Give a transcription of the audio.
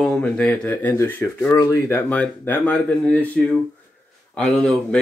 them and they had to end their shift early. That might have been an issue. I don't know if